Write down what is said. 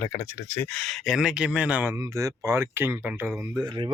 கிடச்சிருச்சு. என்றைக்குமே நான் வந்து பார்க்கிங் பண்ணுறது வந்து.